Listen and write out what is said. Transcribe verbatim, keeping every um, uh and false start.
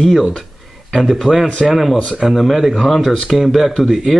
Healed, and the plants, animals, and nomadic hunters came back to the